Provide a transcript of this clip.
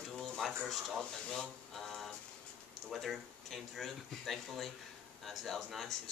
Duel, my first as well. The weather came through, thankfully, so that was nice. It was